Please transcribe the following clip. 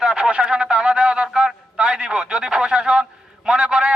প্রশাসনে তালা দেওয়া দরকার তাই দিব। যদি প্রশাসন মনে করে।